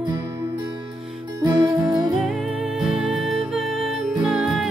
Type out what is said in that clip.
Whatever my